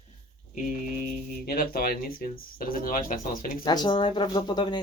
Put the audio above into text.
I nie deptowali nic, więc zrezygnowali tak samo z Feniksu. Znaczy no najprawdopodobniej.